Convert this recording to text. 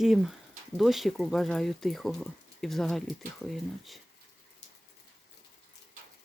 Всім дощику бажаю тихого і взагалі тихої ночі.